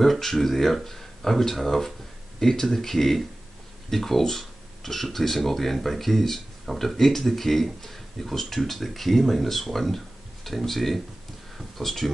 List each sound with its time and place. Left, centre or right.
0.0 s speech: centre